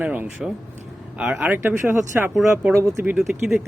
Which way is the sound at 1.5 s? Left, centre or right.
Right.